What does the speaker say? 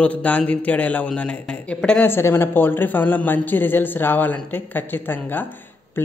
దాని దీని తేడా ఎలా ఉందనేది. ఎప్పుడైనా సరే మన పౌల్ట్రీ ఫామ్లో మంచి రిజల్ట్స్ రావాలంటే ఖచ్చితంగా.